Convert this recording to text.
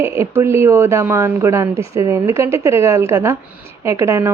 ఎప్పుడు లీవ్ అవుదామా అని కూడా అనిపిస్తుంది, ఎందుకంటే తిరగాలి కదా ఎక్కడైనా.